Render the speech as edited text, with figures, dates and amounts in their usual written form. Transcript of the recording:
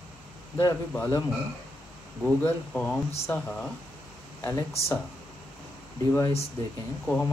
දැන් අපි බලමු Google Home සහ Alexa device දෙකෙන් කොහොමද.